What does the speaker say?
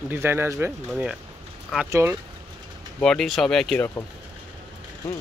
Design আসবে, মানে আঁচল বডি সব একই রকম।